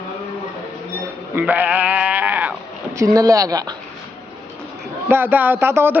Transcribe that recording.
చిన్న లేక. దా దా తాత పోతాడు.